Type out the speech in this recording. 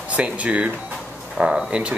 St. Jude into